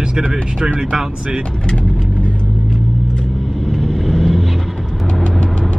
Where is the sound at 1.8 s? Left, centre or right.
Centre.